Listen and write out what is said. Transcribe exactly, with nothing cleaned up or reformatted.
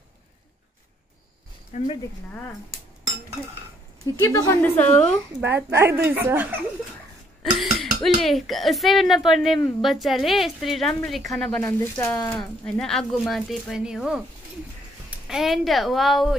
राम्रो देख्ला। के पकाउँदैछौ? भात पाक्दैछ। उसले सेभेनमा पढ्ने बच्चाले यसरी राम्ररी खाना बनाउँदैछ होइन, आगोमा त्यही पनि हो। And wow.